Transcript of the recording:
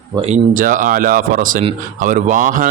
വഇൻ ജാഅ അലാ ഫറസിൻ, അവർ വാഹന.